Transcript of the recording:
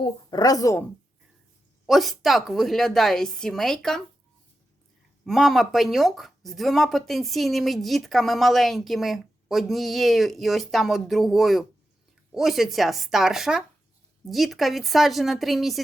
Разом. Ось так виглядає сімейка. Мама пеньок з двома потенційними дітками маленькими, однією і ось там от другою. Ось оця старша дітка відсаджена 3 місяці.